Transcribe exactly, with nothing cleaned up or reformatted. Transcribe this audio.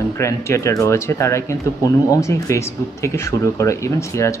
Grand theatre রয়েছে, তারা কিন্তু কোনো অংশেই ফেসবুক থেকে শুরু করে ইভেন সিরাজ।